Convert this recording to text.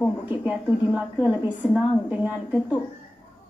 Bukit Piatu di Melaka lebih senang dengan ketuk.